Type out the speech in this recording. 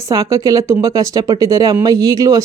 ಸಾಕೋಕ್ಕೆಲ್ಲ ತುಂಬ ಕಷ್ಟಪಟ್ಟಿದ್ದಾರೆ ಅಮ್ಮ. ಈಗಲೂ.